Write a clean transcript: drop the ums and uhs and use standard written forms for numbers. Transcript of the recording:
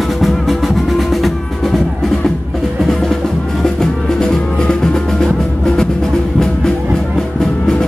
(no speech)